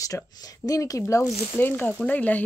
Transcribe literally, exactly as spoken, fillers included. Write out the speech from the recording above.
దీనికి blouse plain కాకుండా ఇలా.